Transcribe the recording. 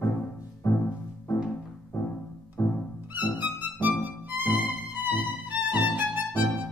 (no speech)